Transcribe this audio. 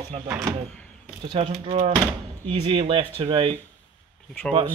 A bit of the detergent drawer. Easy left to right controls.